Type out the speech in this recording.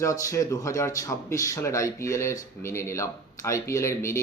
যাচ্ছে 2026 সালের আইপিএল এর মিনি নিলাম। আইপিএল এর মিনি।